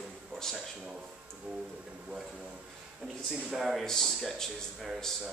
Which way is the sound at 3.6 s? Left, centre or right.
Centre.